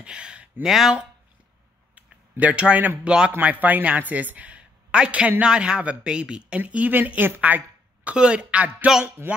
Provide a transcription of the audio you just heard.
Now they're trying to block my finances. I cannot have a baby. And even if I could, I don't want.